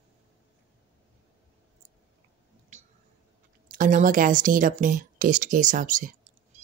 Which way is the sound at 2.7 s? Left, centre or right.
Right.